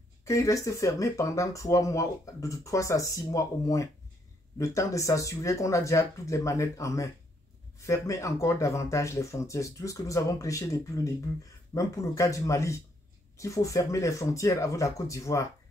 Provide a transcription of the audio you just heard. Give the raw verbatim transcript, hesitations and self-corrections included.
Qu'il reste fermé pendant trois mois, de trois à six mois au moins. Le temps de s'assurer qu'on a déjà toutes les manettes en main. Fermer encore davantage les frontières. C'est tout ce que nous avons prêché depuis le début, même pour le cas du Mali, qu'il faut fermer les frontières avec la Côte d'Ivoire.